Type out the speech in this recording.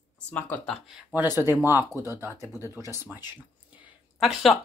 Смакота. Може, сюди маку додати, буде дуже смачно. Так що.